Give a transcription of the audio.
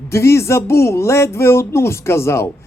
Дві забув, ледве одну сказав.